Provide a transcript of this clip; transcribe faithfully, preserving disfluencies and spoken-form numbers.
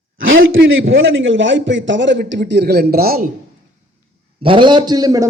ஆல்ட்ரினை போல நீங்கள் வாய்ப்பை தவற விட்டு விட்டீர்கள் என்றால் வரலாற்றிலும் இடம்.